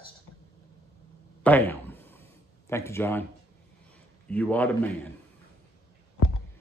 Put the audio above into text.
Bam. Thank you, John. You are the man.